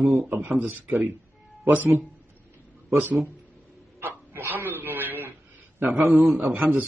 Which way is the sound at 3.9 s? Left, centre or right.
Right.